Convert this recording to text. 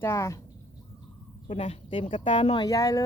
จ้า คุณนะเต็มกระตาหน่อยยายเล